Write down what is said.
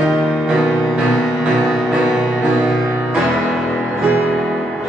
(no speech)